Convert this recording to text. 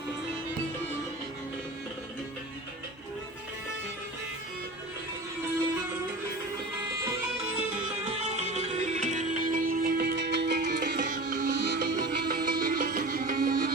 (no speech)